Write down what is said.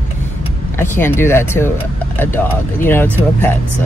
I can't do that to a dog, you know, to a pet. So.